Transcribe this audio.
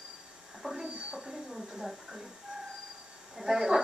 А погляди, погляди вон туда, покажи. Это кто?